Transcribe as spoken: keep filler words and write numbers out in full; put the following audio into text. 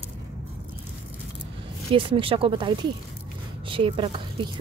ये समीक्षा को बताई थी, शेप रख।